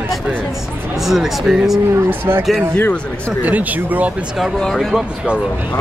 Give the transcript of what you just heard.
Experience. This is an experience. Ooh, smack that. Getting here was an experience. Didn't you grow up in Scarborough? I grew up in Scarborough.